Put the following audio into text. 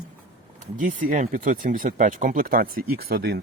DCM 575 в комплектації X1.